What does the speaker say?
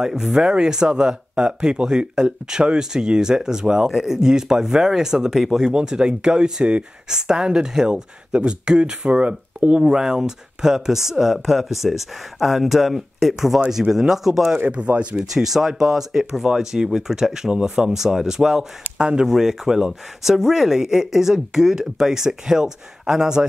Various other people who chose to use it as well, used by various other people who wanted a go-to standard hilt that was good for a all-round purposes. And it provides you with a knuckle bow, it provides you with two sidebars, it provides you with protection on the thumb side as well, and a rear quillon. So really, it is a good basic hilt, and as I